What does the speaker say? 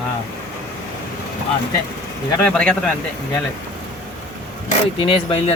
అంతే, దిగటమే పరిగెత్తడమే అంతే, ఇంకేం లేదు. తినేసి బయలుదేరి.